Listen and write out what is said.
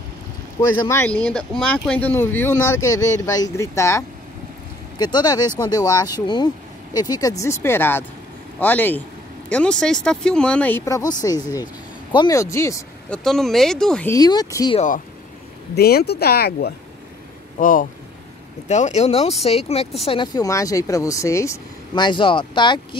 Coisa mais linda. O Marco ainda não viu, na hora que ele vê ele vai gritar. Porque toda vez quando eu acho um, ele fica desesperado. Olha aí. Eu não sei se tá filmando aí pra vocês, gente. Como eu disse, eu tô no meio do rio aqui, ó. Dentro d'água. Ó. Então, eu não sei como é que tá saindo a filmagem aí pra vocês. Mas, ó, tá aqui.